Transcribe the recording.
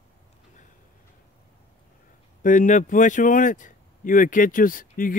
Put enough pressure on it, you will get